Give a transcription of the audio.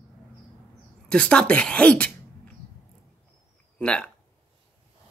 To stop the hate. Nah.